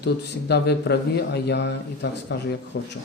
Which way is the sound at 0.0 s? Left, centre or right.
Left.